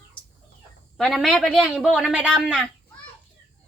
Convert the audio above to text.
ไปนะแม่ ไปเลี้ยงอีโบนะแม่ดำนะ